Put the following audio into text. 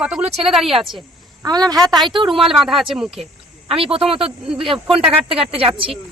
কতগুলো ছেলে দাঁড়িয়ে আছে। আমি বললাম হ্যাঁ তাই তো, রুমাল বাঁধা আছে মুখে। আমি প্রথমত ফোনটা ঘাঁটতে ঘাঁটতে যাচ্ছি।